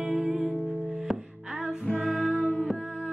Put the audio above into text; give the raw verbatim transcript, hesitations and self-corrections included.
I found my